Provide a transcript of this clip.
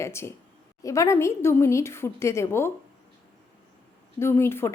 গেছে। এবার আমি 2 মিনিট ফুটতে দেব। 2 মিনিট ফোটা।